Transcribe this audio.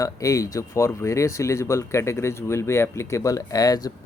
Age for various eligible categories will be applicable as.